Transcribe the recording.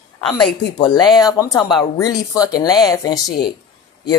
I make people laugh. I'm talking about really fucking laugh and shit. You